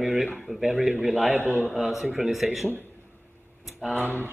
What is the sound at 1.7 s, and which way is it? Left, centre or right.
Speech, centre.